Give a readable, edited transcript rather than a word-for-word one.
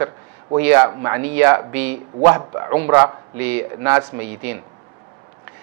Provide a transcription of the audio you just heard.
وهي معنية بوهب عمرة لناس ميتين.